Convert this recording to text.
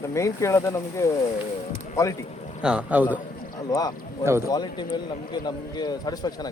Main ಕೇಳೋದೇ ನಮಗೆ quality. ಹಾಂ, ಹೌದು. ಅಲ್ವಾ? ಕ್ವಾಲಿಟಿ ಮೇಲೆ ನಮಗೆ ಸ್ಯಾಟಿಸ್ಫ್ಯಾಕ್ಷನ್.